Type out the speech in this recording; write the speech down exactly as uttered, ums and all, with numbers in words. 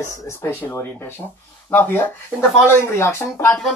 Spatial orientation. Now here in the following reaction, platinum.